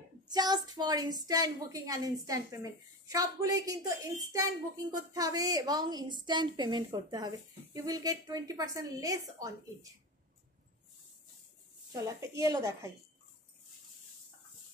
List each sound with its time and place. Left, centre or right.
0.3 s a woman's voice: centre
11.9 s a woman's voice: centre